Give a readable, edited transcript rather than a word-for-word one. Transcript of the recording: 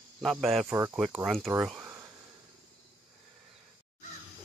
Not bad for a quick run through.